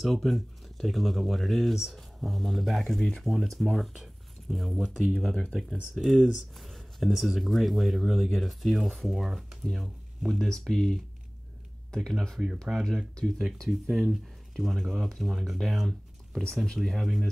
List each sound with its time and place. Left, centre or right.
0.0 s speech: centre
5.3 s speech: centre
5.9 s speech: centre
6.5 s speech: centre
10.7 s speech: centre
12.7 s speech: centre
16.4 s speech: centre